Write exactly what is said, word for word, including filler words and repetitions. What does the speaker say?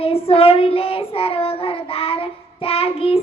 सोडिले सर्व घरदार त्यागी.